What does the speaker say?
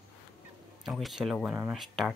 Okay चलो बनाना start.